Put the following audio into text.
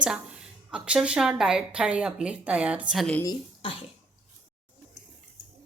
अक्षरशः डाएट थाळी आपली तयार झालेली आहे.